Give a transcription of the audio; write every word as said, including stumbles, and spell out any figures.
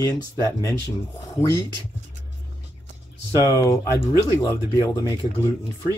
That mention wheat. So I'd really love to be able to make a gluten-free.